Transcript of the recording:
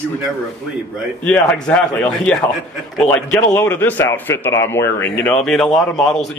You were never a plebe, right? Yeah, exactly. Yeah. Well, like, get a load of this outfit that I'm wearing. You know, I mean, a lot of models that